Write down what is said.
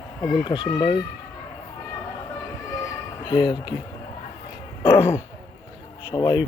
আবুল কাশেম ভাই, এই আর কি সবাই।